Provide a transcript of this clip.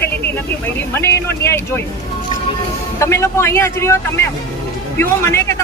Facility નથી મળી. મને એનો ન્યાય જોઈએ. તમે લોકો અહીંયા જ રહ્યો, તમે કયો મને કે.